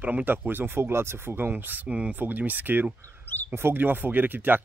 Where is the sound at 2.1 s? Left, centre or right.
Right.